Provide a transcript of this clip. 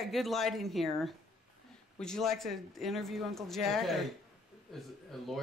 Good lighting here. Would you like to interview Uncle Jack? Okay, is a lawyer.